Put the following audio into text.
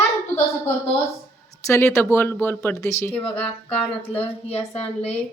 तू तसं करतोस? चल इथं बोल बोल पडदेशी. हे बघा, कानातलं ही असं आणलंय.